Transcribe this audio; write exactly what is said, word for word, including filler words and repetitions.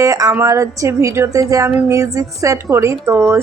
আমার হচ্ছে ভিডিওতে যে আমি মিউজিক সেট করি, তো।